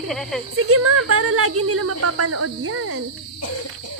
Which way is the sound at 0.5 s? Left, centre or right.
Right.